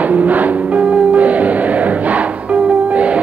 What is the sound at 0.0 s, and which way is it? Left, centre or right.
Music, right.